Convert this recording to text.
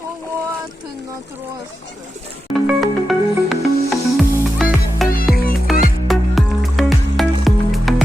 Холодно трошки.